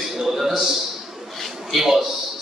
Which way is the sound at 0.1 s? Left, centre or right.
Centre.